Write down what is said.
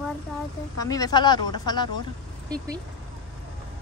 Guardate. Fammi, fa l'aurora, fa l'aurora. Qui, qui.